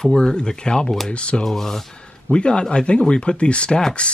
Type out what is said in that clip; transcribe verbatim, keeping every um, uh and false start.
For the Cowboys. So uh, we got, I think if we put these stacks